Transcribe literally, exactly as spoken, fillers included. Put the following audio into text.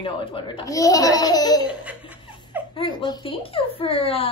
Know which one we're talking about. All right, well, thank you for uh,